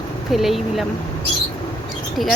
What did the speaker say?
ফেলেই দিলাম। ঠিক আছে।